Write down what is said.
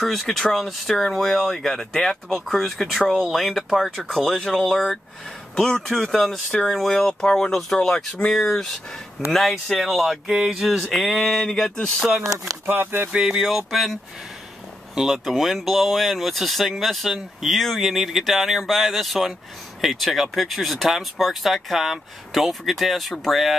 Cruise control on the steering wheel. You got adaptable cruise control, lane departure, collision alert, Bluetooth on the steering wheel, power windows, door locks, mirrors, nice analog gauges, and you got this sunroof. You can pop that baby open and let the wind blow in. What's this thing missing? You need to get down here and buy this one. Hey, check out pictures at tomsparks.com. Don't forget to ask for Brad.